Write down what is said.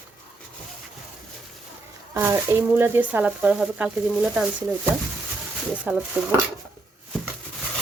আর এই মূলা দিয়ে সালাদ করা হবে, কালকে যে মূলাটা আনছিল ওইটা দিয়ে সালাদ করবো।